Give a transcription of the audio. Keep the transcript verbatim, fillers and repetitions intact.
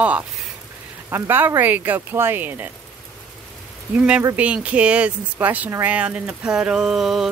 Off. I'm about ready to go play in it. You remember being kids and splashing around in the puddles?